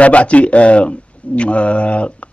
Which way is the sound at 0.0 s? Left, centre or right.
Left.